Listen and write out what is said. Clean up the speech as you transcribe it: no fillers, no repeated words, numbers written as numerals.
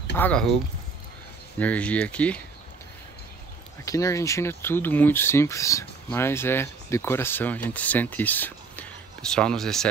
Algarrobo, energia aqui. Aqui na Argentina é tudo muito simples, mas é de coração, a gente sente isso. O pessoal nos recebe.